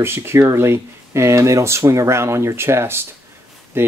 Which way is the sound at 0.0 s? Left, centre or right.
Right.